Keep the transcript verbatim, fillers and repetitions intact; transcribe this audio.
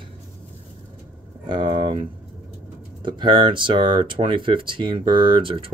Um, the parents are twenty fifteen birds or